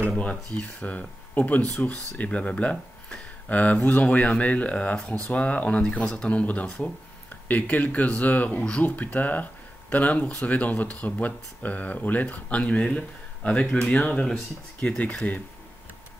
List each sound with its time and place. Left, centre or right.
0.2 s speech: left